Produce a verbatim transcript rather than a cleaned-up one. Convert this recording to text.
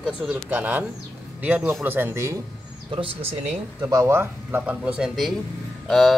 Ke sudut kanan dia dua puluh sentimeter, terus ke sini ke bawah delapan puluh sentimeter.